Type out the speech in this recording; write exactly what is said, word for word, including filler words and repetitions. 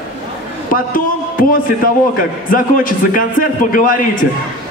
Потом, после того, как закончится концерт, поговорите.